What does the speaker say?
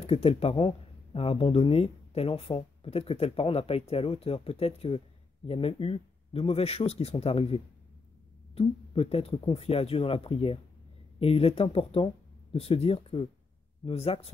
Que tel parent a abandonné tel enfant, peut-être que tel parent n'a pas été à la hauteur, peut-être qu'il y a même eu de mauvaises choses qui sont arrivées. Tout peut être confié à Dieu dans la prière. Et il est important de se dire que nos actes